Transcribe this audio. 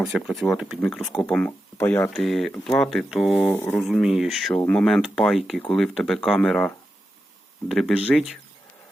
Працювати під мікроскопом, паяти плати, то розуміє, що в момент пайки, коли в тебе камера дребезжить,